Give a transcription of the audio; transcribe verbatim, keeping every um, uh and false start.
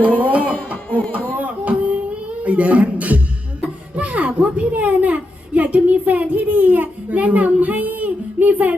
โอ้โห ไอ้แดง ถ้าหากว่าพี่แดนน่ะอยากจะมีแฟนที่ดีอะแนะนำให้มีแฟน